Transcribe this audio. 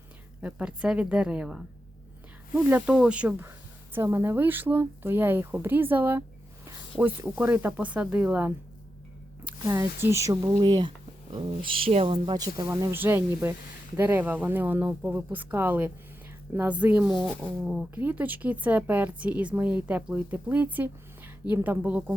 перцеві дерева. Ну, для того, щоб це в мене вийшло, то я їх обрізала. Ось у корита посадила ті, що були ще, вон, бачите, вони вже ніби дерева, вони воно повипускали на зиму квіточки, це перці із моєї теплої теплиці. Їм там було.